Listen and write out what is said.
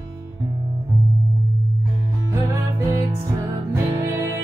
Perfect submission.